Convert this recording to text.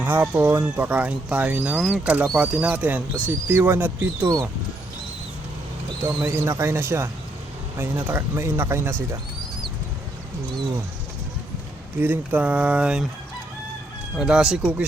Hapon, pakain tayo ng kalapati natin. Kasi P1 at P2. Ito, may inakay na siya. May inakay na sila. Ooh. Feeding time. Wala si Cookie.